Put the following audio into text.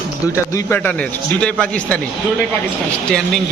দুইটা দুই প্যাটার্নের, দুইটাই পাকিস্তানি। দুটোই পাকিস্তান। স্ট্যান্ডিং।